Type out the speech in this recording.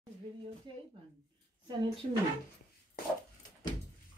Videotape and send it to me.